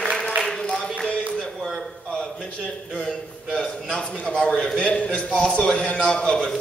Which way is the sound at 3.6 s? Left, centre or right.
Centre.